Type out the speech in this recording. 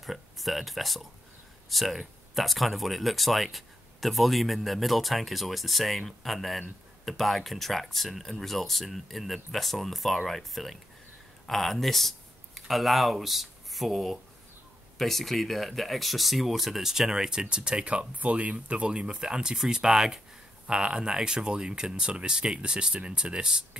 Third vessel. So that's kind of what it looks like. The volume in the middle tank is always the same, and then the bag contracts and results in the vessel on the far right filling. And this allows for basically the extra seawater that's generated to take up the volume of the antifreeze bag, and that extra volume can sort of escape the system into this.